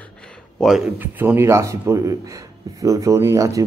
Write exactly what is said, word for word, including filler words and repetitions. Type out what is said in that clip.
শনি রাশি শনি রাশি।